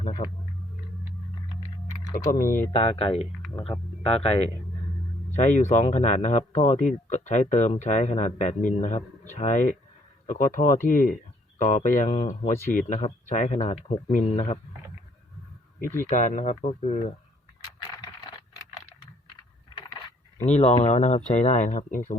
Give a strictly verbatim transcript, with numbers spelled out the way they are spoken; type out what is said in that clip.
นะครับ แล้วก็มีตาไก่นะครับ ตาไก่ ใช้อยู่สองขนาดนะครับ ท่อที่ใช้เติมใช้ขนาดแปดมิลนะครับ ใช้ แล้วก็ท่อที่ต่อไปยังหัวฉีดนะครับ ใช้ขนาดหกมิลนะครับ วิธีการนะครับก็คือ นี่ลองแล้วนะครับ ใช้ได้นะครับนี่สม